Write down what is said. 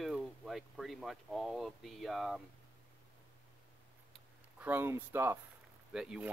Like pretty much all of the chrome stuff that you want.